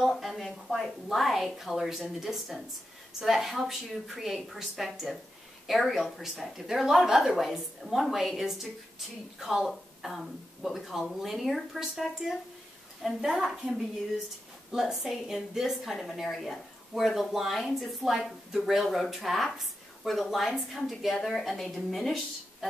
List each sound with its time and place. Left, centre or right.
0.0 s a woman's voice: centre
13.0 s a woman's voice: centre